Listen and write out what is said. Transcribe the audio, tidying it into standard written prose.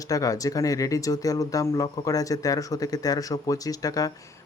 টাকা, যেখানে রেডি জ্যোতি আলুর দাম লক্ষ্য করা যাচ্ছে 1300 থেকে 1325 টাকা।